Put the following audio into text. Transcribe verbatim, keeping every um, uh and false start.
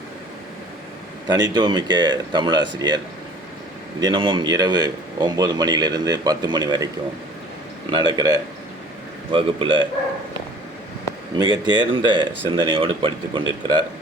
தனித்துவமிக்க தமிழாசிரியர். தினமும் இரவு ஒம்பது மணியிலிருந்து பத்து மணி வரைக்கும் நடக்கிற வகுப்பில் மிக தேர்ந்த சிந்தனையோடு படித்து கொண்டிருக்கிறார்.